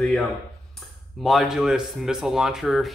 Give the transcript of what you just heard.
The Modulus missile launcher.